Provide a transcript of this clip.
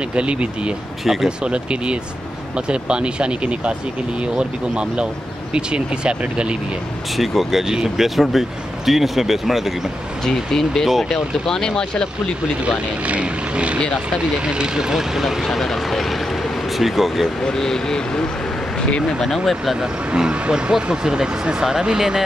गली भी दी है अपनी सहूलत के लिए, मतलब पानी शानी की निकासी के लिए और भी कोई मामला हो, पीछे इनकी सेपरेट गली भी है। ठीक हो गया जी। इसमें बेसमेंट भी 3, इसमें बेसमेंट है तकरीबन। जी, 3 बेसमेंट है और दुकानें माशाल्लाह खुली खुली दुकानें हैं। ये रास्ता भी देखें, बीच में बहुत खुला कुशादा रास्ता है। ठीक हो गया। और ये शेप में बना हुआ है प्लाजा और बहुत खूबसूरत है, जिसने सारा भी लेना है।